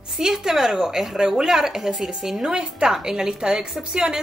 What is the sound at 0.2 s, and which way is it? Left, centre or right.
A woman's voice, centre.